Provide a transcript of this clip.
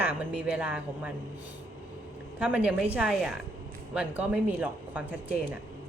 อย่างมันมีเวลาของมัน ถ้ามันยังไม่ใช่อ่ะ มันก็ไม่มีหรอกความชัดเจนอ่ะ